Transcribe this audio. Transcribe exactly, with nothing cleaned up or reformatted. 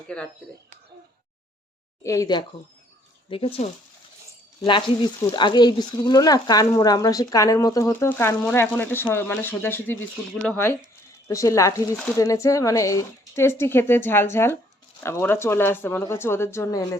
রাত্রে। এই দেখো, দেখেছো লাঠি বিস্কুট। আগে এই বিস্কুটগুলো না কান মোড়া, আমরা সে কানের মতো হতো কান মোড়া, এখন এটা মানে সোজাসুজি বিস্কুটগুলো হয়। তো সে লাঠি বিস্কুট এনেছে, মানে টেস্টি খেতে, ঝাল ঝাল। আবার ওরা চলে আসছে, মনে করছে ওদের জন্য এনেছে।